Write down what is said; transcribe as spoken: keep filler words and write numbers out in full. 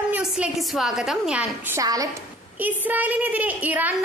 ന്യൂസിലേക്ക് സ്വാഗതം. ഞാൻ ഷാലറ്റ്. ഇസ്രായേലിനെതിരെ ഇറാൻ.